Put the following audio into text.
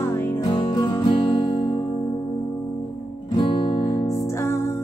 Final blow. Stop.